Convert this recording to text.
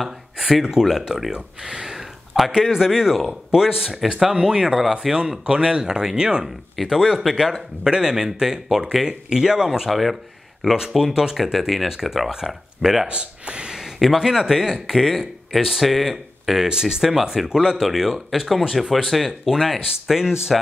Circulatorio. ¿A qué es debido? Pues está muy en relación con el riñón y te voy a explicar brevemente por qué y ya vamos a ver los puntos que te tienes que trabajar. Verás, imagínate que ese sistema circulatorio es como si fuese una extensa